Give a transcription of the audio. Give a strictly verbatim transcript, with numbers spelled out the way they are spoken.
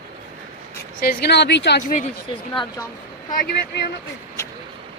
Sezgin abiyi takip edin. Sezgin abi can. Takip etmeyi unutmayın.